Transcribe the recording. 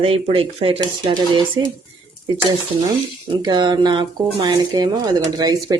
అదే ఇప్పుడు egg fried rice లాగా చేసి ఇచ్చేస్తున్నాం. ఇంకా నాకు మా ఆయనకేమో అదిగోండి రైస్.